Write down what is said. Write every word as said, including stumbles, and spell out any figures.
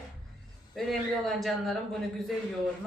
Önemli olan canlarım bunu güzel yoğurmak.